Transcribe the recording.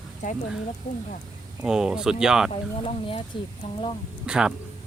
ใช้ตัวนี้แล้วพุ่งค่ะ โอ้สุดยอด ไปเนี้ยร่องเนี้ยฉีดทั้งร่อง ครับ